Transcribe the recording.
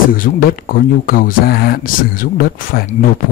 Sử dụng đất có nhu cầu gia hạn sử dụng đất phải nộp.